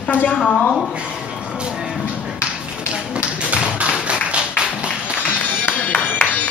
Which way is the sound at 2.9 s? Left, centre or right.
Right.